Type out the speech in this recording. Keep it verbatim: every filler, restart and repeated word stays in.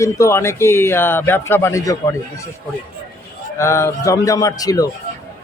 কিন্তু অনেকেই আহ, ব্যবসা বাণিজ্য করে, বিশেষ করে আহ, জমজমাট ছিল।